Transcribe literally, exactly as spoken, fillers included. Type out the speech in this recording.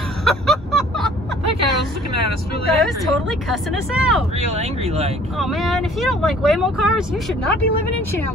That guy was looking at us really angry. Guy was totally cussing us out. Real angry like. Oh man, if you don't like Waymo cars, you should not be living in Chandler.